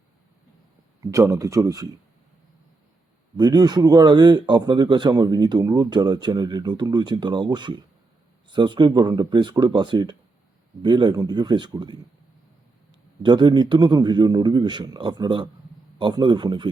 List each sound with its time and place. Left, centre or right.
1.0 s speech: centre
3.3 s speech: centre
13.2 s speech: centre